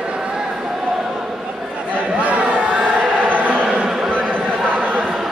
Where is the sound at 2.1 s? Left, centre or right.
Right.